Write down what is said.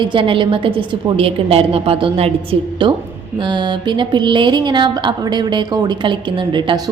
ജനലുമൊക്കെ just പൊടിയൊക്കെ ഉണ്ടായിരുന്നു, അപ്പോൾ അതൊന്ന് അടിച്ചിട്ടു. പിന്നെ പിള്ളേരിങ്ങനെ അവിടെ ഇവിടെയൊക്കെ ഓടിക്കളിക്കുന്നുണ്ട് കേട്ടോ.